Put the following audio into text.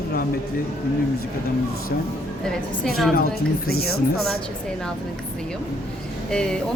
Rahmetli ünlü müzik adamı, müzisyen. Evet, Hüseyin Altın'ın Hüseyin Altın'ın kızıyım. kızısınız. Sanatçı Hüseyin Altın'ın kızıyım.